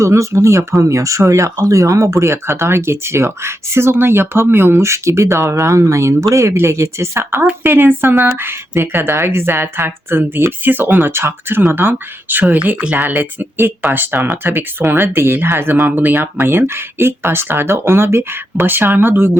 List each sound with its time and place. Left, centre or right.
0.0 s speech: right
11.1 s speech: right